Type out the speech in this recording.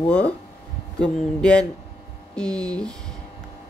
Kemudian E.